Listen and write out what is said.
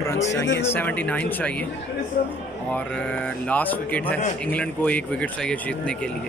Run चाहिए, 79 चाहिए और लास्ट विकेट है। इंग्लैंड को एक विकेट चाहिए जीतने के लिए।